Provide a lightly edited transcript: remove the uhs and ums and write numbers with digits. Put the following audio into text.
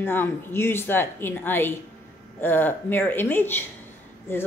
Use that in a mirror image. There's